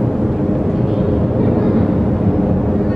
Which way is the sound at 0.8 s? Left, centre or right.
Centre.